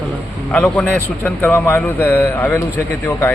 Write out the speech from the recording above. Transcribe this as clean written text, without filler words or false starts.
આ લોકોને સૂચન કરવામાં આવેલું છે કે તેઓ.